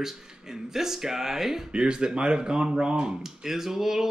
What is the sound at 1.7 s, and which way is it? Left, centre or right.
Speech, right.